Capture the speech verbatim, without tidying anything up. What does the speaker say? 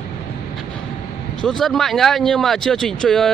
Sút rất mạnh đấy nhưng mà chưa chỉnh.